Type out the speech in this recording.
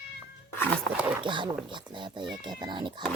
मस्तपैकी हलवून घेतलाय आता एका हातानं आणि खाली.